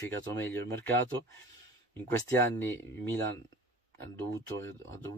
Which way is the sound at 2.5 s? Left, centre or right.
Centre.